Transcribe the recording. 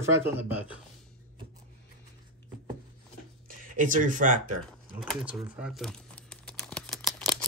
Refractor on the back. It's a refractor. Okay, it's a refractor.